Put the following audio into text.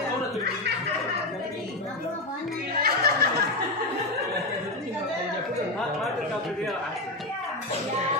Mati video.